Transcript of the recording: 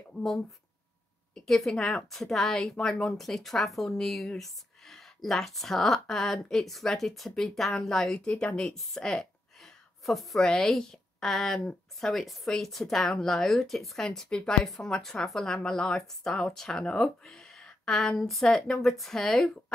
Month giving out today my monthly travel news letter. It's ready to be downloaded and it's for free. So it's free to download. It's going to be both on my travel and my lifestyle channel. And number two,